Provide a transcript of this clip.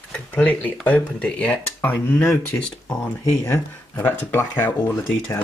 Completely opened it yet, I noticed on here, I've had to black out all the details.